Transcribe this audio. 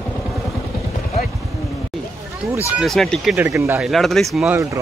Tourist பிளேஸ்னால் ticket எடுக்கணும்டா, எல்லா இடத்துலையும் சும்மா விட்டுருவாங்க.